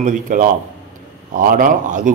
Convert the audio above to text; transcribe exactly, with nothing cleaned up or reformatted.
அனுமதிக்கலாம். ஆனால் அது.